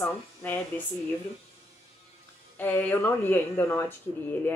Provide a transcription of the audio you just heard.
Né, desse livro. Eu não li ainda, eu não adquiri ele.